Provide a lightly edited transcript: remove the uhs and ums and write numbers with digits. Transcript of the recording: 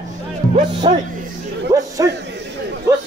わっしょいわっしょい。わっ。